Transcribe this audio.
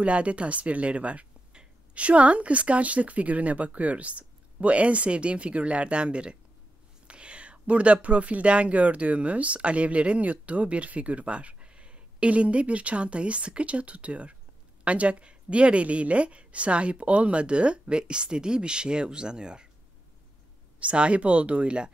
Fevkalade tasvirleri var. Şu an kıskançlık figürüne bakıyoruz. Bu en sevdiğim figürlerden biri. Burada profilden gördüğümüz alevlerin yuttuğu bir figür var. Elinde bir çantayı sıkıca tutuyor. Ancak diğer eliyle sahip olmadığı ve istediği bir şeye uzanıyor. Sahip olduğuyla.